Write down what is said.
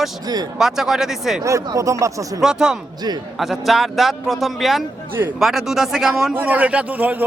জি। বাচ্চা কয়টা দিছে? এই প্রথম বাচ্চা ছিল। প্রথম? জি। আচ্ছা, 4 দাঁত, প্রথম বিয়ান। জি। বাটা দুধ আছে কেমন? 15 লিটার দুধ হয়।